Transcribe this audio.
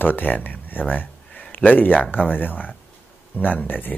ทดแทนกันใช่ไหม แล้วอีกอย่างก็หมายถึงว่า นั่นแหละที่